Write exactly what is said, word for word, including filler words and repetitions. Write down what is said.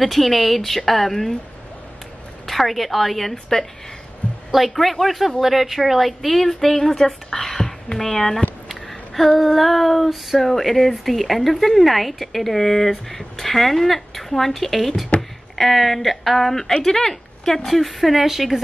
The teenage um, target audience, but like great works of literature, like these things just, oh, man. Hello, so it is the end of the night. It is ten twenty-eight, and um, I didn't get to finish exactly.